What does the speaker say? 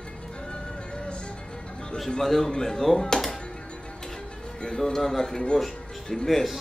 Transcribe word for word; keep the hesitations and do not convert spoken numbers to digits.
Το σημαδεύουμε εδώ και εδώ να είναι ακριβώς στη μέση.